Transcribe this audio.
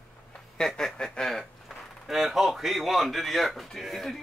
And Hulk, he won, did he? Did he?